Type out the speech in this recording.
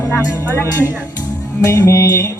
ไม่มี